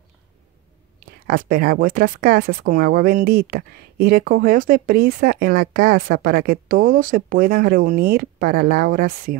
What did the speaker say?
Asperjad vuestras casas con agua bendita y recogeos deprisa en la casa para que todos se puedan reunir para la oración.